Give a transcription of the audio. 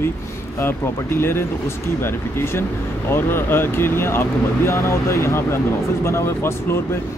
Property ले रहे हैं तो उसकी वेरिफिकेशन और के लिए आपको बल्दिया आना होता है। यहाँ पे अंदर ऑफिस बना हुआ है फर्स्ट फ्लोर पे।